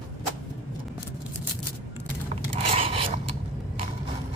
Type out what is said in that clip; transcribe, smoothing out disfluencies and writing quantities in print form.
(no speech)